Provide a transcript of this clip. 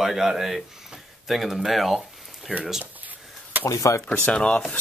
I got a thing in the mail. Here it is. 25% off.